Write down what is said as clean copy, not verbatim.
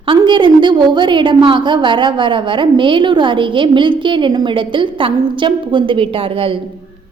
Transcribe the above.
அங்கிருந்து ஒவ்வொரு இடமாக வர வர வர மேலூர் அருகே மில்கேட் எனும் இடத்தில் தஞ்சம் புகுந்து விட்டார்கள்.